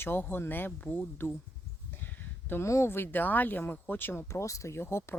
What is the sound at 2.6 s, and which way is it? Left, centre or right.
Speech, left.